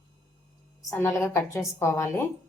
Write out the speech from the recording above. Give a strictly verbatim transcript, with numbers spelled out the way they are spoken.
సన్నలుగా cut చేసుకోవాలి.